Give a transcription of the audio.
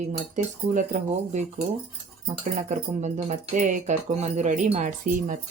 ಈಗ ಮತ್ತೆ ಸ್ಕೂಲ್ ಹತ್ರ ಹೋಗಬೇಕು, ಮಕ್ಕಳನ್ನ ಕರ್ಕೊಂಬಂದು ಮತ್ತೆ ಕರ್ಕೊಂಬಂದು ರೆಡಿ ಮಾಡಿಸಿ ಮತ್ತೆ.